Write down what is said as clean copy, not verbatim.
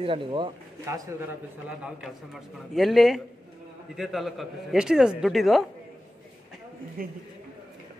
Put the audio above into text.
ನೀವು ತಹಸೀಲ್ದಾರ್ ಆಫೀಸಲ್ಲ ನಾವು ಕೆಲಸ ಮಾಡಿಸ್ಕೊಂಡು. ಎಲ್ಲಿ? ಇದೇ ತಾಲೂಕು ಆಫೀಸ್. ಎಷ್ಟಿದೆ ದುಡ್ಡಿದು?